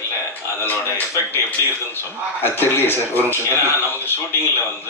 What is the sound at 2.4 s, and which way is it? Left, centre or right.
Speech, left.